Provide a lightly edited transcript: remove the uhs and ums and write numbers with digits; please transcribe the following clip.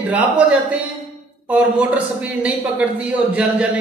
Drop हो जाते हैं और मोटर स्पीड नहीं पकड़ती और जल जाने।